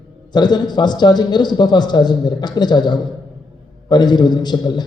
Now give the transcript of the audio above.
சரிதானே? Fast charging வேறு, super fast charging வேறு. டக்குன்னு சார்ஜ் ஆகும் 15-20 நிமிஷங்களில்.